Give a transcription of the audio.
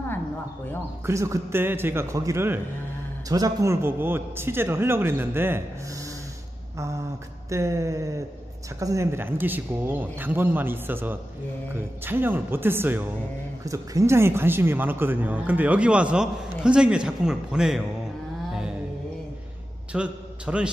놓았고요. 그래서 그때 제가 거기를 저 작품을 보고 취재를 하려고 그랬는데 그때 작가 선생님들이 안 계시고 당번만 있어서 그 촬영을 못했어요. 그래서 굉장히 관심이 많았거든요. 근데 여기 와서 선생님의 작품을 보내요. 예. 저런.